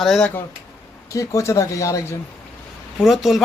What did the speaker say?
আরে দেখো কি করছে দেখো, এই আরেকজন পুরো তোলপাড়।